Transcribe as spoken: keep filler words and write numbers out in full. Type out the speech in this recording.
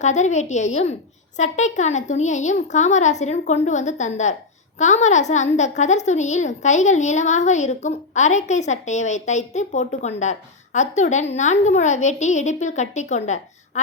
கதர் வேட்டியையும் சட்டைக்கான துணியையும் காமராசரிடம் கொண்டு வந்து தந்தார். காமராசர் அந்த கதர் துணியில் கைகள் நீளமாக இருக்கும் அரைக்கை சட்டையை தைத்து போட்டுக்கொண்டார். அத்துடன் நான்கு முழ வேட்டியை இடுப்பில் கட்டி கொண்டார்.